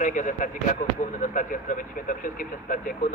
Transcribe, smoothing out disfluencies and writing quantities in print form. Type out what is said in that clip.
Regio ze stacji Kraków Główny do stacji Ostrowiec Świętokrzyski przez stację Kunów.